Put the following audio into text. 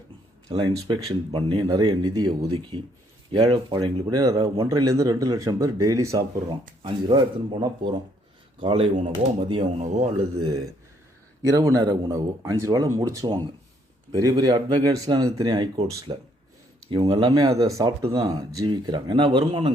எல்லாம் இன்ஸ்பெக்ஷன் பண்ணி நிறைய நிதியை ஒதுக்கி ஏழை பாழைங்களுக்கு கூட 1.5லேருந்து 2 லட்சம் பேர் டெய்லி சாப்பிட்றோம். 5 ரூபா எடுத்துன்னு போனால் போகிறோம். காலை உணவோ மதிய உணவோ அல்லது இரவு நேர உணவோ 5 ரூபாவில் முடிச்சுருவாங்க. பெரிய பெரிய அட்வொகேட்ஸ்லாம் எனக்கு தெரியும் ஹைகோர்ட்ஸில். இவங்க எல்லாமே அதை சாப்பிட்டு தான் ஜீவிக்கிறாங்க. ஏன்னா வருமானம்.